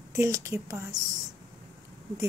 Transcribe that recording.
दिल के पास। दिल।